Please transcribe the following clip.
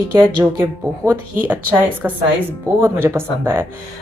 ठीक है, जो कि बहुत ही अच्छा है। इसका साइज़ बहुत मुझे पसंद आया।